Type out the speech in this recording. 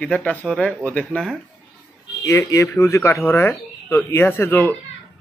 किधर टच हो रहा है वो देखना है। ये फ्यूज कट हो रहा है, तो यहाँ से जो।